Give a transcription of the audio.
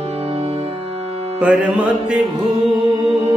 परमति।